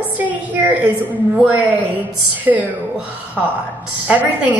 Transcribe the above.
Estate here is way too hot. Everything